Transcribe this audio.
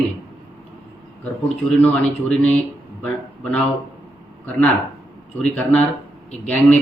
ઘરફોડ ચોરીનો અને ચોરીને બનાવ કરનાર, ચોરી કરનાર એક ગેંગને.